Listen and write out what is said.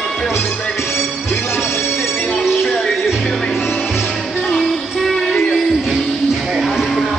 Building, baby. We live in Sydney, Australia, you feel me? Yeah. Hey, how you pronounce